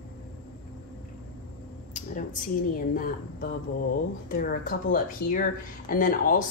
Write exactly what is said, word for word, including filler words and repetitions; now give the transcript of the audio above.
I don't see any in that bubble. There are a couple up here, and then also